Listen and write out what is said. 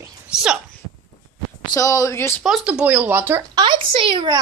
So you're supposed to boil water. I'd say around.